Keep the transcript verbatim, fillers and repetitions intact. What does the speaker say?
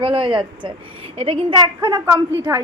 পাগল হয়ে যাচ্ছে। এটা কিন্তু এখনো কমপ্লিট হয়।